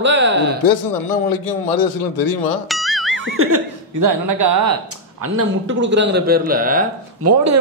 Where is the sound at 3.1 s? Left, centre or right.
Right.